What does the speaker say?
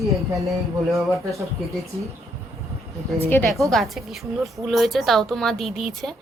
এখানে ভোলে বাবারটা সব কেটেছি। আজকে দেখো গাছে কি সুন্দর ফুল হয়েছে, তাও তো মা দিয়ে দিয়েছে।